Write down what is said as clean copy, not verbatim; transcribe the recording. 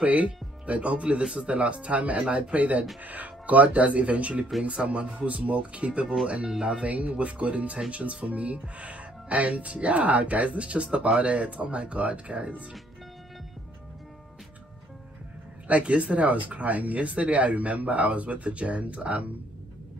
Pray that hopefully this is the last time, and I pray that God does eventually bring someone who's more capable and loving with good intentions for me. And yeah, guys, that's just about it. Oh my god, guys. Like yesterday I was crying. Yesterday I remember I was with the gent.